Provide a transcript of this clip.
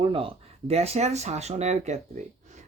দেশের শাসনের ক্ষেত্রে।